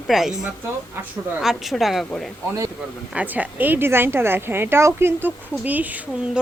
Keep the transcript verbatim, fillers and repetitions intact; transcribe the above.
Price মাত্র আটশো টাকা। আটশো টাকা করে। অনেক পারবেন। আচ্ছা, এই ডিজাইনটা দেখেন, এটাও কিন্তু খুবই সুন্দর।